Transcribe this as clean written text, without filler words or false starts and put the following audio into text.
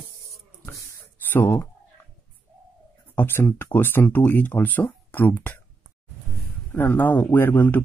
So option question 2 is also proved. Now we are going to